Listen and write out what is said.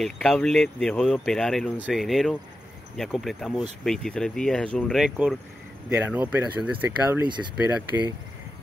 El cable dejó de operar el 11 de enero, ya completamos 23 días, es un récord de la no operación de este cable y se espera que